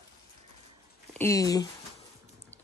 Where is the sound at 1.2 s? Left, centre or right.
Centre.